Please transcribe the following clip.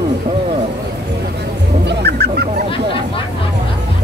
Rembang Sokaraja.